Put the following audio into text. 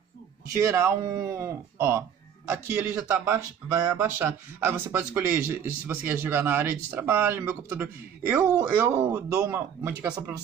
gerar um, ó, aqui ele já tá vai abaixar. Aí você pode escolher se você quer jogar na área de trabalho, meu computador. Eu dou uma indicação para você.